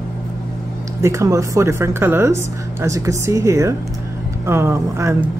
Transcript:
They come out four different colors, as you can see here, and